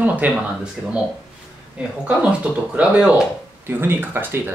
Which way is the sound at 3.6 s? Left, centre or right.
Right.